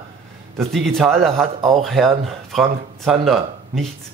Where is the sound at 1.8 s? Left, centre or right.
Centre.